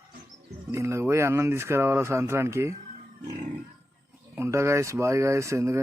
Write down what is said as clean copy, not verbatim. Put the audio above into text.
దీనిలో పోయి అన్నం తీసుకురావాలా సాయంత్రానికి. ఉంటా guys, bye guys. ఎందుకంటే.